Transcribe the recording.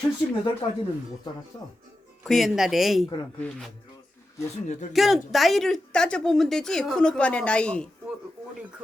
78까지는 못 살았어. 그 옛날에. 그런 그 옛날에. 68. 그 나이를 따져보면 되지. 큰 오빠네 나이. 우리.